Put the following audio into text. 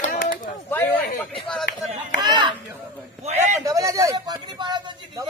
ભાઈ, પકડી પાડો તો તમે. પકડી પાડો તો.